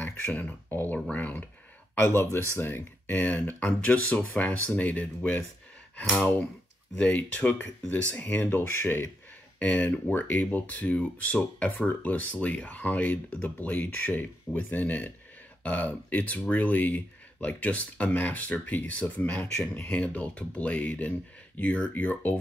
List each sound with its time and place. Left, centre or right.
0.0 s speech: left
19.4 s speech: centre